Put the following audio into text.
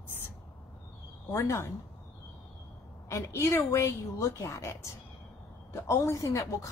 Or none. And either way you look at it, the only thing that will